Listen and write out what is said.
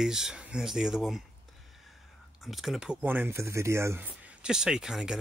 There's the other one. I'm just going to put one in for the video, just so you kind of get